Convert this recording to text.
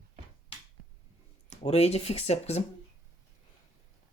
Orayı iyice fix yap kızım.